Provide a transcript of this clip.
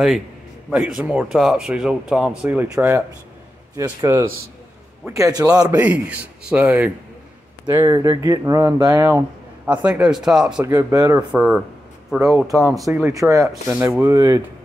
Make some more tops for these old Tom Seeley traps, just because we catch a lot of bees. So they're getting run down. I think those tops will go better for the old Tom Seeley traps than they would.